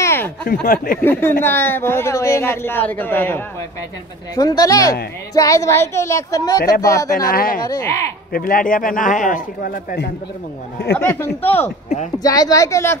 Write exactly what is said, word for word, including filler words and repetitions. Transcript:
नहीं बहुत नकली कार्यकर्ता है। सुन तो ले, जाहिद भाई के इलेक्शन में तेरे बाप पे ना है, पिपलाडिया पे ना है। प्लास्टिक वाला पहचान पत्र मंगवाना। अबे सुन तो, जाहिद भाई के इलेक्शन।